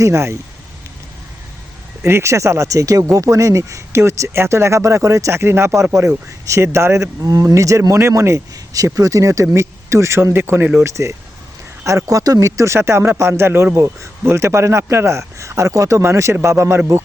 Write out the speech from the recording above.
নাই, রিক্সা চালাচ্ছে, কেউ গোপনে, কেউ এত লেখাপড়া করে চাকরি না পাওয়ার পরেও সে দাঁড়ে নিজের মনে মনে সে প্রতিনিয়ত মৃত্যুর সন্ধিক্ষণে লড়ছে। আর কত মৃত্যুর সাথে আমরা পাঞ্জা লড়বো বলতে পারেন আপনারা? আর কত মানুষের বাবা মার বুক।